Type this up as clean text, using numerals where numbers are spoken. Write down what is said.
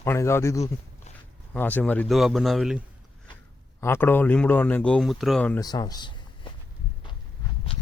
પાણી જવા દીધું. આ છે મારી દવા બનાવેલી, આંકડો, લીમડો અને ગૌમૂત્ર અને સાસ.